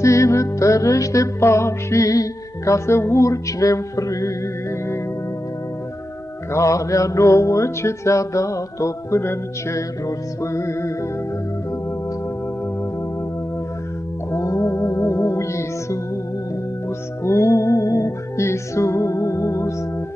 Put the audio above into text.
Întărește pașii ca să urci neînfrânt calea nouă ce ți-a dat-o până-n cerul sfânt. Cu Iisus, cu Iisus.